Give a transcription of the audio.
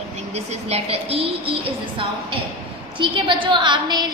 This is letter E. E is the sound A. ठीक है बच्चों, आपने।